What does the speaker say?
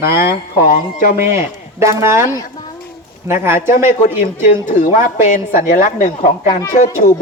นะของเจ้าแม่ ดังนั้น นะคะเจ้าแม่กวนอิมจึงถือว่าเป็นสัญลักษณ์หนึ่งของการเชิดชู